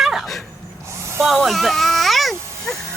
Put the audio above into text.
Pawai ba.